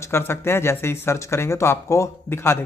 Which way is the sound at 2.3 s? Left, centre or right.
Left.